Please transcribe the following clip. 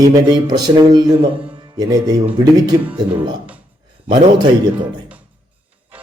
എന്റെ ഈ പ്രശ്നങ്ങളിൽ നിന്ന് എന്നെ ദൈവം വിടുവിക്കും എന്നുള്ള മനോധൈര്യത്തോടെ.